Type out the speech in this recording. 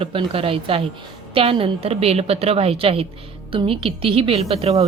अर्पण करायचं आहे. त्यानंतर बेलपत्र व्हायचे आहेत. तुम्ही कितीही बेलपत्र वाहू.